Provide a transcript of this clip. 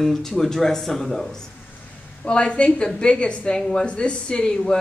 To address some of those? Well, I think the biggest thing was this city